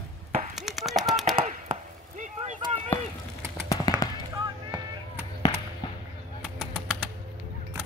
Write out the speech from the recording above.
D3's on me! D3's on me!